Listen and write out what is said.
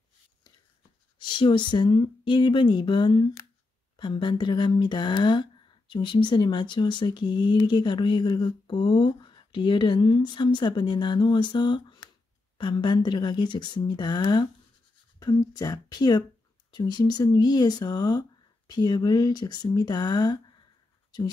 시옷은 1번, 2번 반반 들어갑니다. 중심선에 맞추어서 길게 가로획을 긋고 리을은 3, 4번에 나누어서 반반 들어가게 적습니다. 품자, 피읍, 중심선 위에서 피읍을 적습니다.